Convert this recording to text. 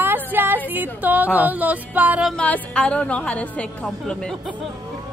Gracias y todos los palmas. I don't know how to say compliment.